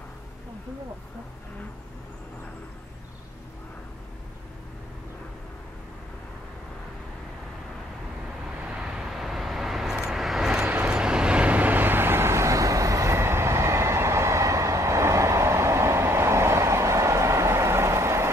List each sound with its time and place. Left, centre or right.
8.5 s vehicle: centre; by 18.3 s right